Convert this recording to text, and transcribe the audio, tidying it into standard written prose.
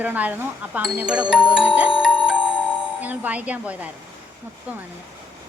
ആയിരുന്നു. അപ്പോൾ അവനെ കൂടെ കൊണ്ടുവന്നിട്ട് ഞങ്ങൾ വാങ്ങിക്കാൻ പോയതായിരുന്നു. മൊത്തം നനഞ്ഞു.